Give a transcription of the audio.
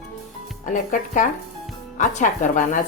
અને કટકા આછા કરવાના.